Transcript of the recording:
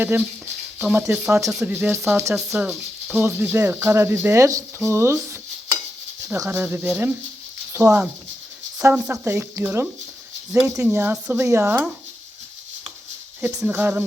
Domates salçası, biber salçası, toz biber, karabiber, tuz. Şurada karabiberim, soğan, sarımsak da ekliyorum. Zeytinyağı, sıvı yağ. Hepsini kardım.